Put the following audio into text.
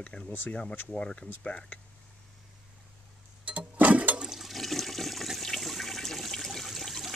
And we'll see how much water comes back.